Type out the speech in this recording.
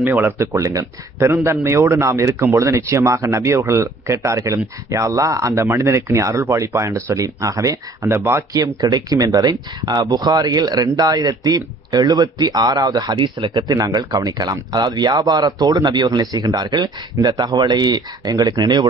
வளர்த்துக் கொள்ளுங்கள். பெருந்தன்மையோடு நாம் இருக்கும் பொழுது நிச்சயமாக நபி அவர்கள் கேட்டார்கள், யா அல்லாஹ் அந்த மனிதனுக்கு நீ அருள் பாலிப்பா என்று சொல்லி. ஆகவே அந்த பாக்கியம் கிடைக்கும் என்பதை புகாரியில் 2076வது ஹதீஸ் இலக்கத்தை நாங்கள் கவனிக்கலாம். அதாவது வியாபாரத்தோடு நபி அவர்கள் செய்கின்றார்கள். இந்த தகவலை எங்களுக்கு நினைவு.